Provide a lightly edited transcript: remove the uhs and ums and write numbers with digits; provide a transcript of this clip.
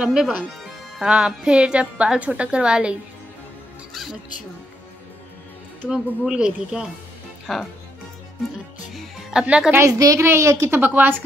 लंबे बाल। हाँ, फिर जब बाल छोटा करवा लेगी। अच्छा, तुम हमको भूल गई थी क्या? हाँ। अच्छा। अपना कभी गाइस देख रहे हैं ये कितना बकवास।